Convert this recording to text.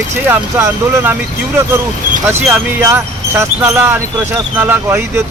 आमचं आंदोलन आम्ही तीव्र करू अशी आम्ही या शासनाला आणि प्रशासनाला ग्वाही देतो.